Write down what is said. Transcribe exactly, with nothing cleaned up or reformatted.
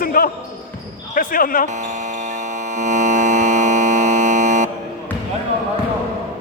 패스인가? 패스였나?